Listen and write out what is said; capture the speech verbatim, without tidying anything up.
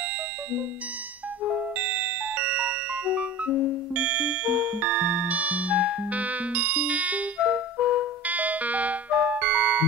(no speech)